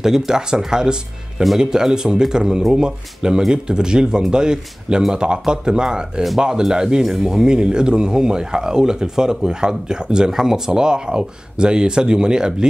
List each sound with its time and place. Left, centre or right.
0.0 s speech: centre